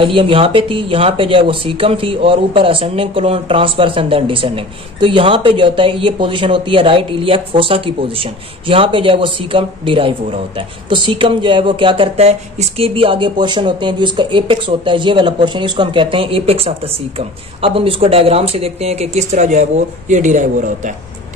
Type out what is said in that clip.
Ilium यहाँ पे थी, यहाँ पे जो है वो सीकम थी और ऊपर ascending colon, transverse and then descending। तो यहाँ पे जो होता है ये पोजीशन होती है right iliac fossa की पोजीशन, यहाँ पे जो है वो सीकम डिराइव हो रहा होता है। तो सीकम जो है वो क्या करता है, इसके भी आगे पोर्शन होते हैं, जो इसका एपेक्स होता है, ये वाला पोर्शन, इसको हम कहते हैं apex of the caecum. अब हम इसको डायग्राम से देखते हैं कि किस तरह जो है वो ये डिराइव हो रहा होता है।